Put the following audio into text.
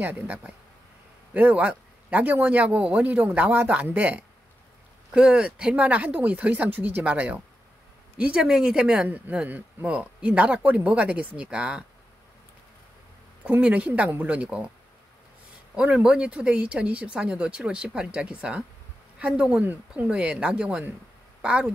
해야 된다고 봐요. 나경원이하고 원희룡 나와도 안 돼. 그 될 만한 한동훈이 더 이상 죽이지 말아요. 이재명이 되면은 뭐 이 나라 꼴이 뭐가 되겠습니까? 국민의 흰당은 물론이고. 오늘 머니투데이 2024년도 7월 18일자 기사, 한동훈 폭로에 나경원 빠루.